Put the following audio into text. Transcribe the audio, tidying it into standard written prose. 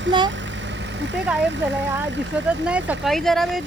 नाही, कुठे गायब झालाय आज, दिसतच नाही. सकाळी जरा वेळ.